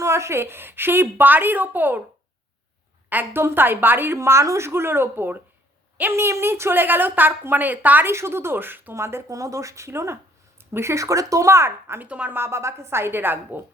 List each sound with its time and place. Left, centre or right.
0.0 s a woman's voice: right
3.1 s a woman's voice: right
4.2 s a woman's voice: right
8.0 s a woman's voice: right
9.0 s speech: right
10.8 s speech: right
12.0 s speech: right
12.3 s a woman's voice: right